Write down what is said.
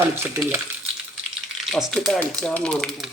താളിച്ചിട്ടില്ല. First താളിച്ച മണം പോകും.